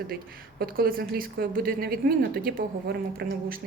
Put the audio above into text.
Сидить. От коли з англійською буде на відмінно, тоді поговоримо про навушники.